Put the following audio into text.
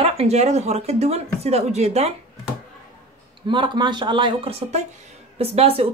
Canjeeradii hore ka duwan sidaa ujeedaan. Maraq maasha Allah ay u karsatay, basbaasay.